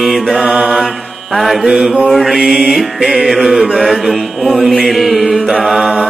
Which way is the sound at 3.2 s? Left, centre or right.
Centre.